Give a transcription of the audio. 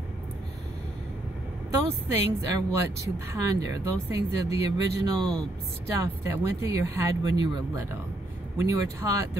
Those things are what to ponder. Those things are the original stuff that went through your head when you were little. When you were taught the